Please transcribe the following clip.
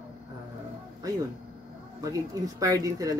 Ayun, maging inspired din sila.